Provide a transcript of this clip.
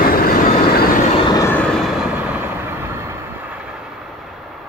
(no speech)